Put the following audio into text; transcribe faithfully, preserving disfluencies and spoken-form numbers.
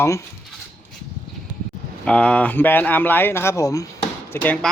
ของ แบรนด์อาร์มไลท์นะครับผมตะแกรงปั๊ม